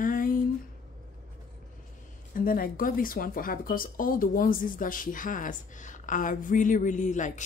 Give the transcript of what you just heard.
And then I got this one for her because all the onesies that she has are really, really like